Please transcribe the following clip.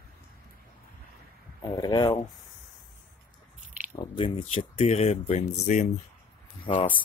RL 1,4, бензин, газ.